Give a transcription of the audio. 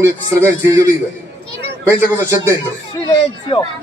Extravergine di olive. Pensa cosa c'è dentro. Silenzio!